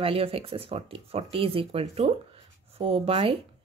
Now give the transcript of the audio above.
Value of x is 40. 40 is equal to 4 by